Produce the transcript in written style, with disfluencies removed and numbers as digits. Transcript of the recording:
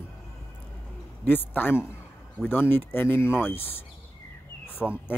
This time we don't need any noise from.